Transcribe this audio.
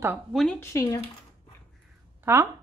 Bonitinha, tá?